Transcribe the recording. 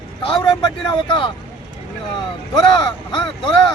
కావురం పట్టిన ఒక దొర.